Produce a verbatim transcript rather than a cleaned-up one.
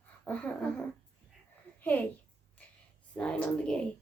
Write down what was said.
Aha aha. Hey. Sign on the gay.